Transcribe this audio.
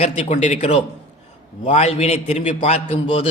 நகர்த்தி கொண்டிருக்கிறோம். வாழ்வினை திரும்பி பார்க்கும்போது.